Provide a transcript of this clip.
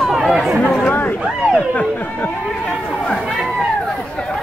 You're right.